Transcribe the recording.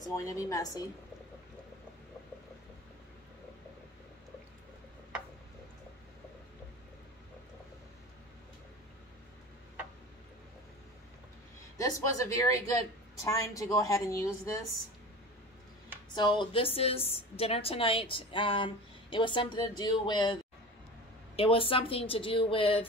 Going to be messy. This was a very good time to go ahead and use this. So this is dinner tonight. It was something to do with